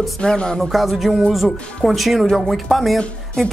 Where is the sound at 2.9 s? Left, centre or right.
Centre.